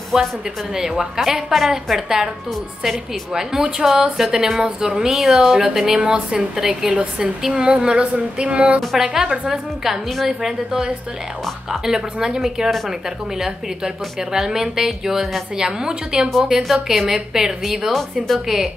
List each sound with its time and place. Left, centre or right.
0.1 s a woman's voice: centre
5.9 s a woman's voice: right
6.6 s a woman's voice: centre; by 8.8 s right
8.9 s a woman's voice: centre
16.6 s a woman's voice: centre